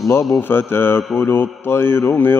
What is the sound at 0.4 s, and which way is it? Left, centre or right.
Mantra, left.